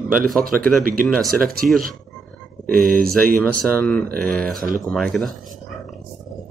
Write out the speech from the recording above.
بقالي فترة كده بتجيلنا أسئلة كتير، زي مثلا خليكم معايا كده.